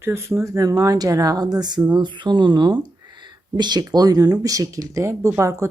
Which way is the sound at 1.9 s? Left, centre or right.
Right.